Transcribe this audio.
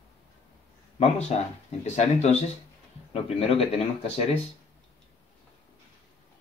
Vamos a empezar entonces. Lo primero que tenemos que hacer es